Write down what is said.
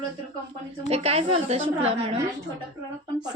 तर कंपनीचं ते काय झालं शुक्ला मॅडम? छोटा प्रोडक्ट पण.